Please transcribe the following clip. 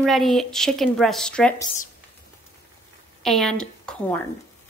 Ready chicken breast strips and corn.